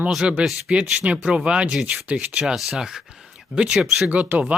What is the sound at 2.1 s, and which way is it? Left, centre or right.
Speech, centre.